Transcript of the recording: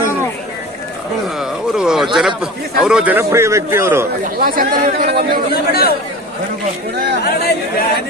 ಅವರು ಜನಪ್ರಿಯ ವ್ಯಕ್ತಿ ಅವರು.